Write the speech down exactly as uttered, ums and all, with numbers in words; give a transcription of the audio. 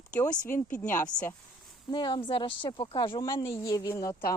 Ось він піднявся. Ну, я вам зараз ще покажу. У мене є він отам.